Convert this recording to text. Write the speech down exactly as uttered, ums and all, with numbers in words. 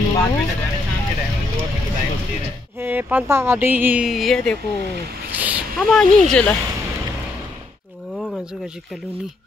बाद में चले जाना शाम के टाइम तो अभी तो टाइम दे रहे हैं। हे पंता गाड़ी ये देखो हमा निंजला। ओ ngaju gaji colony.